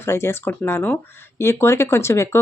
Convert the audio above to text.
Fry చేసుకుంటున్నాను. ఈ కూరకి కొంచెం ఎక్కువ.